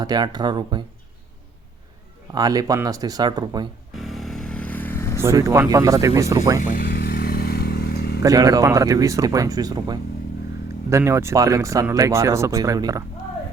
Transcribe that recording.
ते 18 रुपये. आले 50 ते 60 रुपये. स्वीट कॉर्न 15 ते 20 रुपये. कलिंगड 15 ते 20 रुपये. 25 रुपये. धन्यवाद शेतकरी मित्रांनो. पालक 7 ते 12 like, share, subscribe रुपये जोडी. करा.